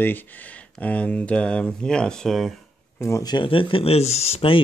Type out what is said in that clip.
And yeah, so pretty much it. I don't think there's space.